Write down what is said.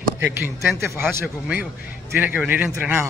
El que intente fajarse conmigo tiene que venir entrenado.